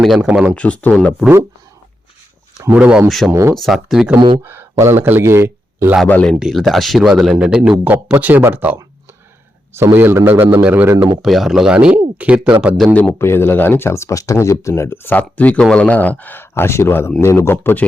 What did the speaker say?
కనుక మనం చూస్తూ ఉన్నప్పుడు మూడవ అంశము సాత్వికము వలన కలిగే లాభాలేంటి లేదా ఆశీర్వాదాలు ఏంటంటే నువ్వు గొప్ప చేయబడతావు. సమూయేలు 2వ గ్రంథం 22:36లో కానీ, కీర్తన 18:35లో కానీ చాలా స్పష్టంగా చెప్తున్నాడు. సాత్వికం వలన ఆశీర్వాదం, నేను గొప్ప.